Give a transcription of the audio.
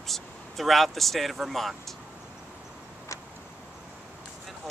Throughout the state of Vermont.